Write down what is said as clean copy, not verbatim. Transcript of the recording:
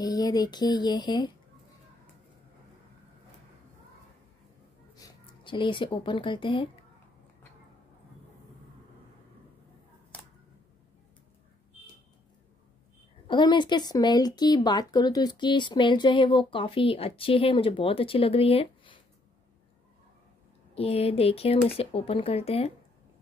ये देखिए, ये है। चलिए इसे ओपन करते हैं। अगर मैं इसके स्मेल की बात करूँ तो इसकी स्मेल जो है वो काफ़ी अच्छी है, मुझे बहुत अच्छी लग रही है। ये देखिए, हम इसे ओपन करते हैं।